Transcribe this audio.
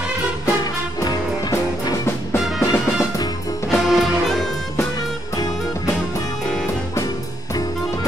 (no speech)